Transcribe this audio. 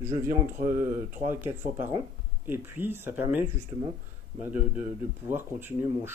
Je viens entre 3 et 4 fois par an. Et puis, ça permet justement de pouvoir continuer mon